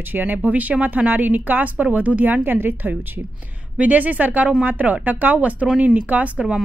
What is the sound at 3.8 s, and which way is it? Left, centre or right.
A woman's voice, right.